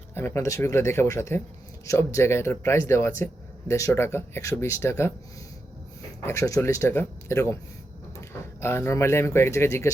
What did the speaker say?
আমি আপনাদের ছবিগুলো দেখাবো সাথে। সব জায়গায় এটার প্রাইস দেওয়া আছে 150 টাকা, 120 টাকা, 140 টাকা এরকম। আর নর্মালি আমি কয়েক জায়গায় জিজ্ঞাসা।